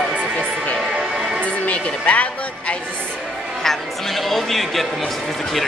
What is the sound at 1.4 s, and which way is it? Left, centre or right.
Music, left.